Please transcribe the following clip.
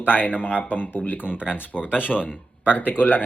Tayo ng mga pampublikong transportasyon. Partikular